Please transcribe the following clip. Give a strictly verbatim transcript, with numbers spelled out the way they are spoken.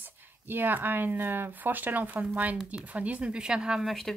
Ihr eine Vorstellung von meinen, von diesen Büchern haben möchtet,